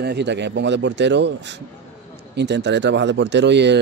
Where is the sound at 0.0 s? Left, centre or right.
Right.